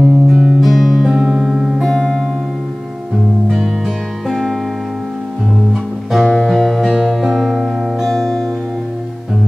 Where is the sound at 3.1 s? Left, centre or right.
Centre.